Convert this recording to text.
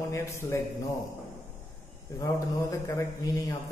Its leg, no. You have to know the correct meaning of